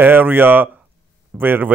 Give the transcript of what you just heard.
area where